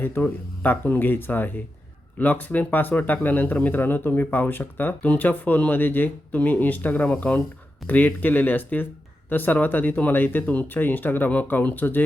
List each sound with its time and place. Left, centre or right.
0.0 s speech: left